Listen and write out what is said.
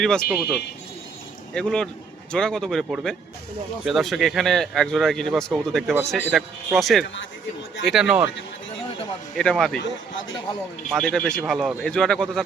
গিরিবাজ কবুতর, এগুলোর জোড়া কত করে পড়বে? প্রিয় দর্শক, এখানে এক জোড়া গিরিবাজ কবুতর দেখতে পাচ্ছি। এটা ক্রসের, এটা নর, এটা মাদি। মাদিটা বেশি ভালো হবে। এই জোড়াটা কত?